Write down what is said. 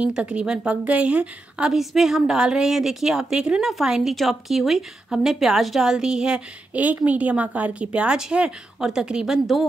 तकरीबन पक गए हैं। अब इसमें हम डाल रहे हैं, देखिए आप देख रहे हैं ना, फाइनली चॉप की हुई हमने प्याज डाल दी है। एक मीडियम आकार की प्याज है और तकरीबन 2